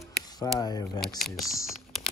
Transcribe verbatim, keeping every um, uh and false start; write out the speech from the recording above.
Five axis.